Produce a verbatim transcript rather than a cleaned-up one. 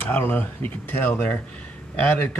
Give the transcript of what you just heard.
I don't know if you can tell there. Added a